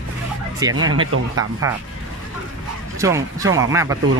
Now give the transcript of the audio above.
เสียงไม่ตรงตามภาพ ช่วงออกหน้าประตู